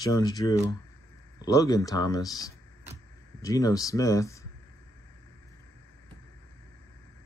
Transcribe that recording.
Jones-Drew, Logan Thomas, Geno Smith.